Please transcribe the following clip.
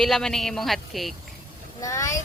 Pila man ning imong hot cake? 9.